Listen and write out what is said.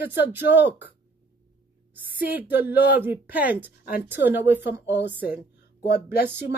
It's a joke. Seek the Lord, repent, and turn away from all sin. God bless you, my.